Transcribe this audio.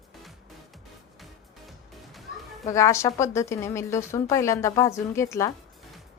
बघा, अशा पद्धतीने मी लसूण पहिल्यांदा भाजून घेतला.